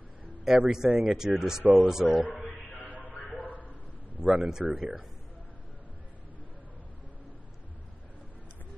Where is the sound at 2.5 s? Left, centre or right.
Left.